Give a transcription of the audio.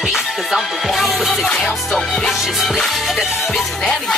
Me, 'cause I'm the one who puts it down so viciously that the bitches and